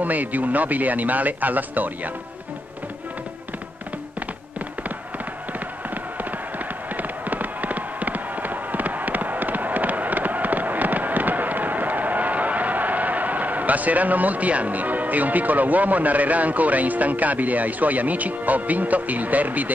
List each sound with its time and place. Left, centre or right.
0.0 s a man's voice: right
7.0 s fireworks: right